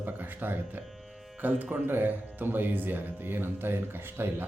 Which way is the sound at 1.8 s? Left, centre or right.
Right.